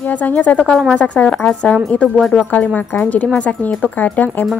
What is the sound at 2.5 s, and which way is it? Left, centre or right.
Speech, left.